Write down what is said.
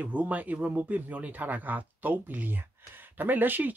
Roman Abramovich မျှော်လင့်ထားတာက3ဘီလီယံ။ဒါပေမဲ့လက်ရှိ